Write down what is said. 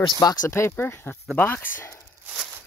First box of paper, that's the box.